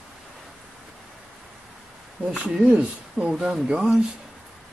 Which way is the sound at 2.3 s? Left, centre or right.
Centre.